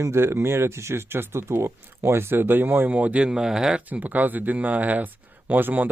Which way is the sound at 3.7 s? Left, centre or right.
Right.